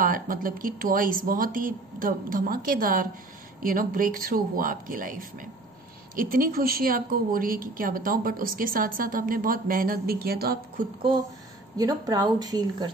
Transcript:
मतलब कि ट्वाइस बहुत ही धमाकेदार ब्रेक थ्रू हुआ आपकी लाइफ में। इतनी खुशी आपको हो रही है कि क्या बताऊं, बट उसके साथ साथ आपने बहुत मेहनत भी किया, तो आप खुद को प्राउड फील करते।